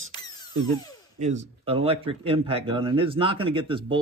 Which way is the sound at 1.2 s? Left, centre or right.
Right.